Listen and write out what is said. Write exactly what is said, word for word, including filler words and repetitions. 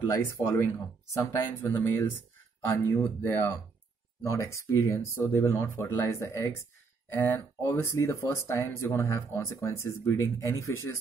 Lice following her. Sometimes when the males are new, they are not experienced, so they will not fertilize the eggs. And obviously the first times you're gonna have consequences breeding any fishes.